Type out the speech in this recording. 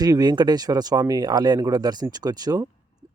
శ్రీ వెంకటేశ్వర స్వామి ఆలయాన్ని కూడా దర్శించుకోవచ్చు.